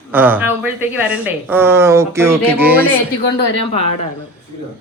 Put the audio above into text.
ആവുമ്പോഴത്തേക്ക് വരണ്ടേ? ഓക്കെ. ഇതേപോലെ ഏറ്റിക്കൊണ്ട് വരാൻ പാടാണ്.